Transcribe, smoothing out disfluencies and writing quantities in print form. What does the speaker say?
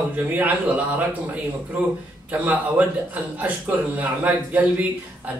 جميعا ولا أراكم أي مكروه. كما أود أن أشكر من أعماق قلبي.